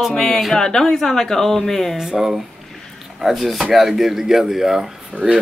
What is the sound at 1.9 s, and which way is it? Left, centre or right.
Speech, centre.